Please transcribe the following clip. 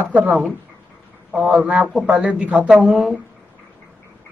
कर रहा हूँ और मैं आपको पहले दिखाता हूँ।